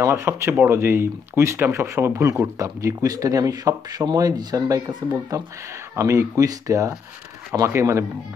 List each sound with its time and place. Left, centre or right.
0.0 s speech: right